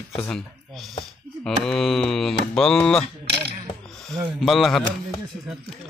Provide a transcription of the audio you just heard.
कसन। ओ, बल्ल बल्ल खत।